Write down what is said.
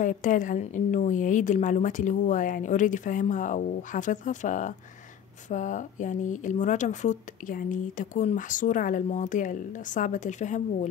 يبتعد عن إنه يعيد المعلومات اللي هو يعني already فاهمها أو حافظها. يعني المراجعة مفروض يعني تكون محصورة على المواضيع الصعبة الفهم.